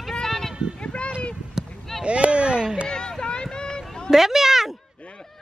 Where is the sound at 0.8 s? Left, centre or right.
Left.